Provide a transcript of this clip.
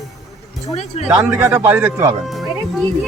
ডান দিকে একটা বাড়ি দেখতে পাবেন।